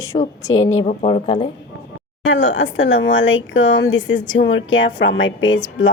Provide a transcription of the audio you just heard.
সুখ চেয়ে নেব পরকালে। হ্যালো, আসসালামু আলাইকুম। This is Jhumur Keya from my page.